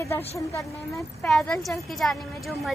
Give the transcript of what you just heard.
दर्शन करने में, पैदल चल के जाने में जो मजा।